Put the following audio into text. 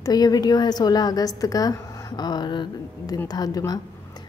तो ये वीडियो है 16 अगस्त का और दिन था जुमा।